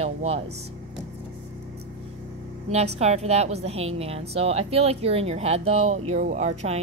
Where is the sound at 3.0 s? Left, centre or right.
Right.